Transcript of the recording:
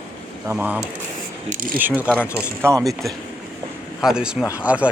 Tamam. İşimiz garanti olsun. Tamam, bitti. Hadi bismillah. Arkadaşlar.